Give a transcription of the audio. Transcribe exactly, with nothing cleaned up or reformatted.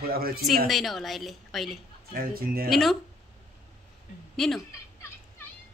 आफूलाई चिन्दैन होला अहिले अहिले। चिन्दैन। निनु निनु।